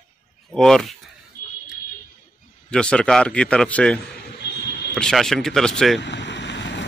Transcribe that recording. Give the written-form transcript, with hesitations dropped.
और जो सरकार की तरफ से, प्रशासन की तरफ से।